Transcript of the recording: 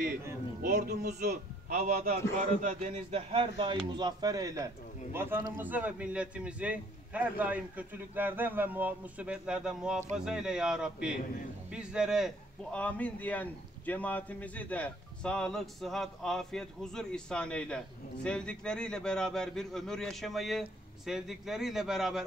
Ordumuzu havada, karada, denizde her daim muzaffer eyle. Vatanımızı ve milletimizi her daim kötülüklerden ve musibetlerden muhafaza eyle ya Rabbi. Bizlere bu amin diyen cemaatimizi de sağlık, sıhhat, afiyet, huzur ihsan eyle. Sevdikleriyle beraber bir ömür yaşamayı, sevdikleriyle beraber